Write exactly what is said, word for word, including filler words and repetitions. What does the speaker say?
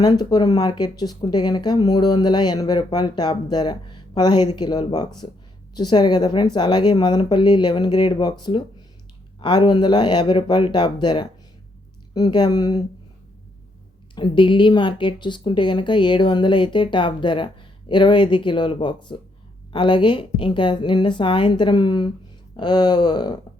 Anantapuram market చూసుకుంటే కనుక మూడు వందల ఎనభై రూపాయలు టాప్ ధర, పదహైదు కిలోల బాక్స్. చూసారు కదా ఫ్రెండ్స్. అలాగే మదనపల్లి లెవెన్ గ్రేడ్ బాక్సులు ఆరు వందల యాభై రూపాయలు టాప్ ధర. ఇంకా ఢిల్లీ మార్కెట్ చూసుకుంటే కనుక ఏడు వందలు అయితే టాప్ ధర, ఇరవై ఐదు కిలోల బాక్సు. అలాగే ఇంకా నిన్న సాయంత్రం.